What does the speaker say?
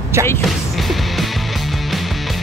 Tchau. Beijos.